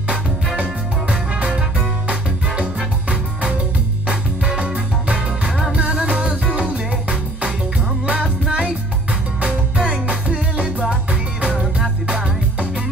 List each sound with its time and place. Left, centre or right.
0.6 s music: right
4.6 s music: right
8.1 s music: right